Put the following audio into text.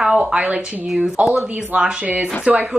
How I like to use all of these lashes. So I hope